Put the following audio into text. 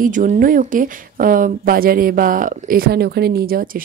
জন্যই ওকে বাজারে বা এখানে ওখানে নিয়ে যাওয়ার চেষ্টা।